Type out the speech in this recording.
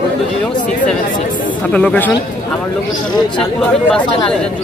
20676। আপনার লোকেশন? আমার লোকেশন হচ্ছে পুরাতন বাস স্ট্যান্ড, আলিজান।